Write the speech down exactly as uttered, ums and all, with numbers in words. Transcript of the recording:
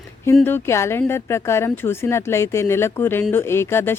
Hindu calendar ప్రకారం చూసినట్లయితే నెలకు రెండు ఏకాదశి.